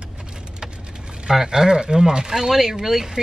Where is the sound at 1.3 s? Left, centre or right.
Centre.